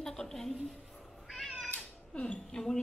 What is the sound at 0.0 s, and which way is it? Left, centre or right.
Speech, centre.